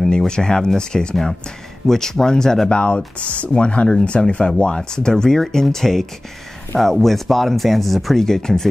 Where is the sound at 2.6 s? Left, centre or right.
Left.